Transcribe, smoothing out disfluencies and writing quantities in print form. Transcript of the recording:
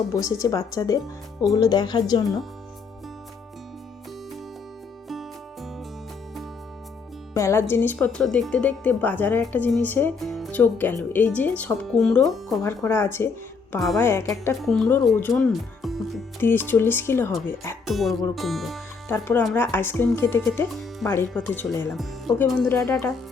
বসেছে বাচ্চাদের, ওগুলো দেখার জন্য। মেলার জিনিসপত্র দেখতে দেখতে বাজারে একটা জিনিসে চোখ গেল, এই যে সব কুমড়ো কভার করা আছে। বাবা, এক একটা কুমড়োর ওজন 30-40 কিলো হবে, এত বড় বড় কুমড়ো। তারপরে আমরা আইসক্রিম খেতে খেতে বাড়ির পথে চলে এলাম। ওকে বন্ধুরা, টাটা।